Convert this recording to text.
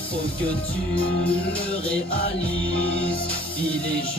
Faut que tu le réalises, il est.